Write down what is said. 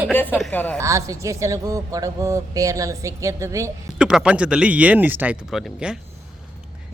ಆ ಸಿಚುಯೇಷನ್ಗೂ ಕೊಡಗು ಪೇರ್ ನನಗೆ ಸಿಕ್ಕಿದ್ದು ಬಿ. ಒಟ್ಟು ಪ್ರಪಂಚದಲ್ಲಿ ಏನು ಇಷ್ಟ ಆಯ್ತು ಬ್ರೋ ನಿಮಗೆ?